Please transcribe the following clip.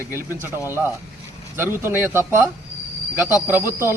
గెలిపించడం వల్ల జరుగుతున్నాయే తప్ప గత ప్రభుత్వం.